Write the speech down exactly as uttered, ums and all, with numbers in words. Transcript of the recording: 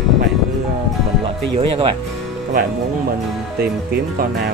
Các bạn cứ bình luận phía dưới nha các bạn. Các bạn muốn mình tìm kiếm con nào.